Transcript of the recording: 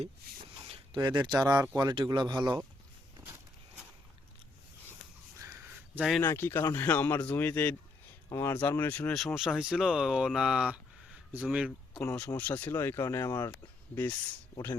তো এদের চারার কোয়ালিটিগুলো ভালো। জানি না কি কারণে আমার জমিতে আমার জার্মিনেশনের সমস্যা হয়েছিল না জমির কোনো সমস্যা ছিল, এই কারণে আমার বীজ ওঠেনি।